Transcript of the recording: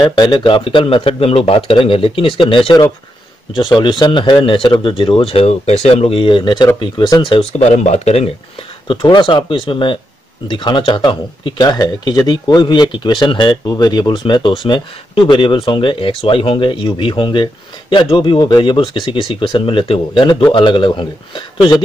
पहले graphical method भी हम लोग बात करेंगे, लेकिन इसके नेचर ऑफ जो सॉल्यूशन है, नेचर ऑफ जो जीरोज है, कैसे हम लोग ये nature of equations है उसके बारे में बात करेंगे। तो थोड़ा सा आपको इसमें मैं दिखाना चाहता हूँ कि क्या है कि यदि कोई भी एक इक्वेशन है टू वेरिएबल्स में, तो उसमें टू वेरिएबल्स होंगे, एक्स वाई होंगे, यू भी होंगे, या जो भी वो वेरिएबल्स किसी किसी इक्वेशन में लेते हो, यानी दो अलग अलग होंगे। तो यदि